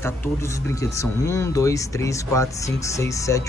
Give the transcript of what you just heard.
Tá todos os brinquedos. São 1, 2, 3, 4, 5, 6, 7,